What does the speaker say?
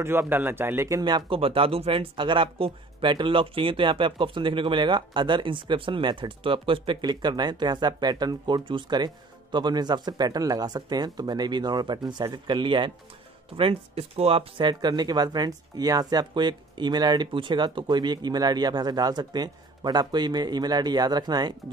जो आप डालना चाहें। लेकिन मैं आपको बता दूं फ्रेंड्स, अगर आपको पैटर्न लॉक चाहिए तो यहाँ पे आपको ऑप्शन देखने को मिलेगा other inscription methods, तो आपको इस पर क्लिक करना है। तो यहाँ से आप pattern code choose करें तो आप अपने हिसाब से पैटर्न लगा सकते हैं। तो मैंने भी normal pattern set कर लिया है। तो फ्रेंड्स इसको आप सेट करने के बाद फ्रेंड्स यहाँ से आपको एक ईमेल आईडी पूछेगा, तो कोई भी एक ईमेल आईडी आप यहाँ से डाल सकते हैं, बट आपको ईमेल आईडी याद रखना है।